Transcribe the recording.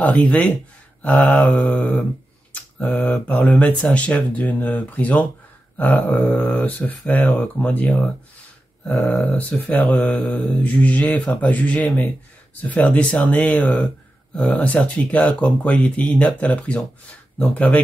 Arriver par le médecin-chef d'une prison à se faire, comment dire, se faire juger, enfin pas juger, mais se faire décerner un certificat comme quoi il était inapte à la prison. Donc avec